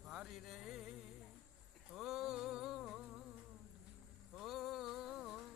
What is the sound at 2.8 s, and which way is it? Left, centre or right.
Humming, centre.